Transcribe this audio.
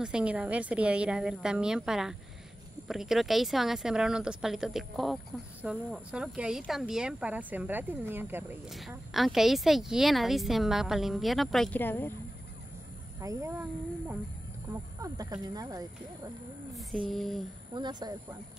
No sé ir a ver, sería de ir a ver también para... Porque creo que ahí se van a sembrar unos dos palitos de coco. Solo que ahí también para sembrar tenían que rellenar. Aunque ahí se llena, dicen, va para el invierno, pero hay que ir a ver. Ahí llevan un montón, como cuántas camionadas de tierra. Sí. Una sabe cuánto.